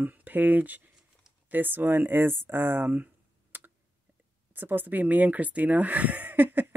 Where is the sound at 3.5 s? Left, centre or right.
Right.